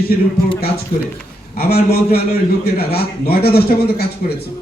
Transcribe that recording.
উপর কাজ করে আমার মন্ত্রণালয়ের লোকেরা রাত 9টা 10টা পর্যন্ত কাজ করেছে।